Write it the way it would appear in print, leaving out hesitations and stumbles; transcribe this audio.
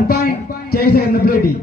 Point Jayasekar Nuppileti.